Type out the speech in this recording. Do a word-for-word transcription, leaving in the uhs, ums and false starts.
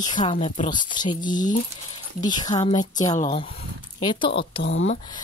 Dýcháme prostředí, dýcháme tělo. Je to o tom,